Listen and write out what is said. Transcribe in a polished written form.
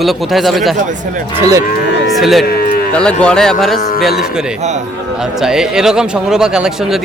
এগুলো কোথায় যাবে? সিলেট। সিলেট। তাহলে গড়ে অ্যাভারেজ 42 করে। আচ্ছা, এরকম সংগ্রহ বা কালেকশন যদি।